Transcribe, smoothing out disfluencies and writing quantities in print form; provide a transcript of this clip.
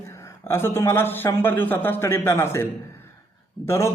असं तुम्हाला 100 दिवसाचा स्टडी प्लॅन असेल. दररोज.